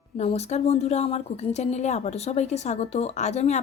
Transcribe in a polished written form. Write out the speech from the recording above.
নমস্কার বন্ধুরা, আমার কুকিং চ্যানেলে আবারও সবাইকে স্বাগত। আজ আমি